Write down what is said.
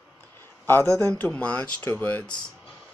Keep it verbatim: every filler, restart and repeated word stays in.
Other than to march towards.